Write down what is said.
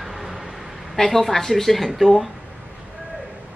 白头发是不是很多？